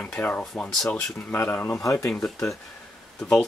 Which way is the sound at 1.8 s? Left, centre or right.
Left.